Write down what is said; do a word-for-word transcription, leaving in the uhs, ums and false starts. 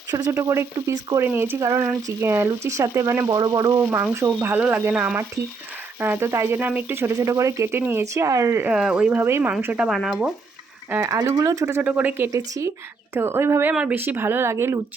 ছোটো ছোটো করে একটু পিস করে নিয়েছি, কারণ লুচির সাথে মানে বড় বড় মাংস ভালো লাগে না আমার ঠিক, তো তাই জন্য আমি একটু ছোটো ছোটো করে কেটে নিয়েছি। আর ওইভাবেই মাংসটা বানাবো। আলুগুলো ছোটো ছোটো করে কেটেছি, তো ওইভাবেই আমার বেশি ভালো লাগে লুচি।